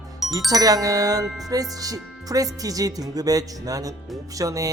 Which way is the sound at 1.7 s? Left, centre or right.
Right.